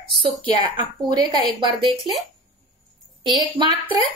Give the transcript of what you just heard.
सुख किया है। आप पूरे का एक बार देख लें। एकमात्र।